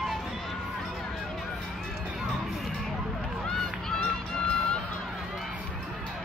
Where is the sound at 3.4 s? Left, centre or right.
Centre.